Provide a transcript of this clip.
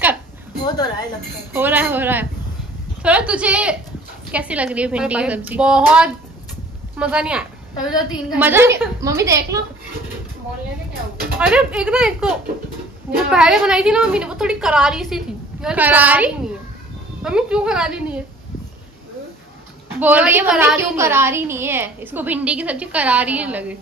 कर। हो तो रहा है लगता है। हो रहा है, हो रहा है। थोड़ा तुझे कैसी लग रही है भिंडी की सब्जी? बहुत मजा नहीं आया। तभी तो 3 घंटे। मजा नहीं। मम्मी देख लो। बोलने में क्या हुआ? अरे एक ना एक तो जो पहले बनाई थी ना मम्मी ने, वो थोड़ी करारी सी थी। ये वाली करारी? करारी नहीं है। मम्मी क्यों करारी नहीं है? बोल रही है मम्मी क्यों करारी नहीं है। करारी नहीं है, इसको भिंडी की सब्जी करारी नहीं लगी।